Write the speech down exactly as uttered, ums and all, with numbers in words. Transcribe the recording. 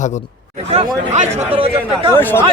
থাকুন। সতেরো হাজার টাকা।